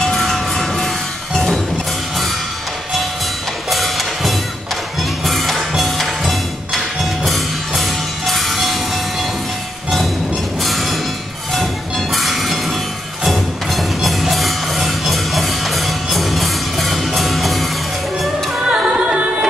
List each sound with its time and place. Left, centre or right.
0.0 s music: centre
3.7 s music: centre
10.6 s music: centre
11.5 s train: centre
13.2 s music: centre
18.7 s music: centre